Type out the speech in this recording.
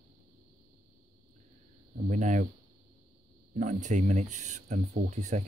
And we're now 19 minutes and 40 seconds.